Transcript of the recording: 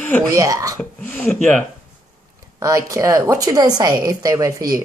Oh yeah. Yeah. Like, what should they say if they wait for you?